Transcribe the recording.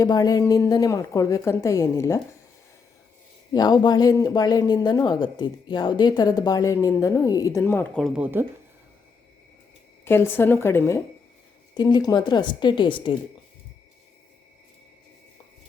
ಬಾಳೆಹಣ್ಣಿಂದನೇ ಮಾಡ್ಕೊಳ್ಬೇಕಂತ ಏನಿಲ್ಲ, ಯಾವ ಬಾಳೆಹಣ್ಣಿಂದನೂ ಆಗುತ್ತೆ ಇದು. ಯಾವುದೇ ಥರದ ಬಾಳೆಹಣ್ಣಿಂದನೂ ಇದನ್ನು ಮಾಡ್ಕೊಳ್ಬೋದು. ಕೆಲಸನೂ ಕಡಿಮೆ, ತಿನ್ಲಿಕ್ಕೆ ಮಾತ್ರ ಅಷ್ಟೇ ಟೇಸ್ಟ್ ಇದು.